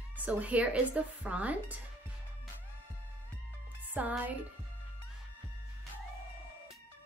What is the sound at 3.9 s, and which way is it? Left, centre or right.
Speech, centre.